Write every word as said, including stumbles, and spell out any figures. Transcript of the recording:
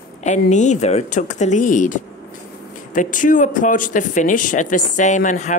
And neither took the lead. The two approached the finish at the same and